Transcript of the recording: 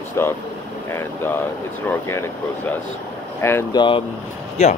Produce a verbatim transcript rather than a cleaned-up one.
Stuff, and uh, it's an organic process. And um, yeah.